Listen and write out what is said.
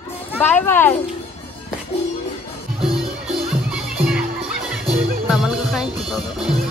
Bye bye. Bamon Gohain, Shiva.